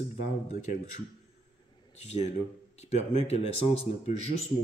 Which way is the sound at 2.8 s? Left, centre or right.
Left.